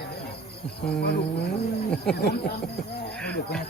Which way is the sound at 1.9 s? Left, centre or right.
Centre.